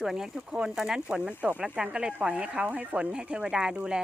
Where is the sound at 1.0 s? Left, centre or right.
Right.